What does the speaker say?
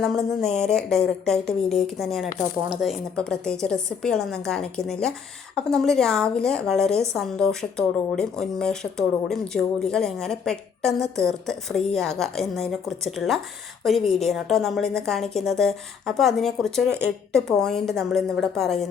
നമ്മളിന്ന് നേരെ ഡയറക്റ്റായിട്ട് വീഡിയോയ്ക്ക് തന്നെയാണ് കേട്ടോ പോണത്. ഇന്നിപ്പോൾ പ്രത്യേകിച്ച് റെസിപ്പികളൊന്നും കാണിക്കുന്നില്ല. അപ്പോൾ നമ്മൾ രാവിലെ വളരെ സന്തോഷത്തോടുകൂടിയും ഉന്മേഷത്തോടുകൂടിയും ജോലികൾ എങ്ങനെ പെട്ടെന്ന് തീർത്ത് ഫ്രീ ആകാം എന്നതിനെക്കുറിച്ചിട്ടുള്ള ഒരു വീഡിയോ ആണ് കേട്ടോ നമ്മളിന്ന് കാണിക്കുന്നത്. അപ്പോൾ അതിനെക്കുറിച്ചൊരു 8 പോയിൻറ്റ് നമ്മളിന്നിവിടെ പറയുന്നു.